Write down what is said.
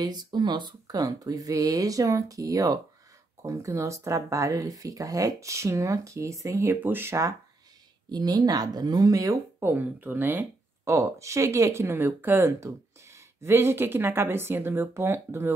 O nosso canto. E vejam aqui, ó, como que o nosso trabalho, ele fica retinho aqui, sem repuxar e nem nada, no meu ponto, né? Ó, cheguei aqui no meu canto, veja que aqui na cabecinha do meu ponto, do meu